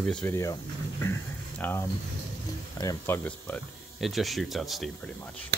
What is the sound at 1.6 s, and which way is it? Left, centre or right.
Speech, centre.